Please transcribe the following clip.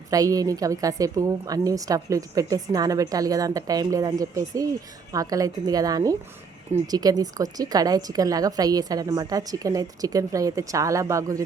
Fry చేయనీకి అవి కాసేపు అన్ని స్టఫ్లు పెట్టేసి నానబెట్టాలి కదా, అంత టైం లేదని చెప్పేసి ఆకలి అవుతుంది కదా అని చికెన్ తీసుకొచ్చి కడాయి చికెన్ లాగా ఫ్రై చేశాడనమాట. చికెన్ ఫ్రై అయితే చాలా బాగా కుదిరింది.